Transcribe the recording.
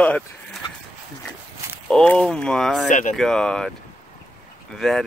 Oh my 7. God. That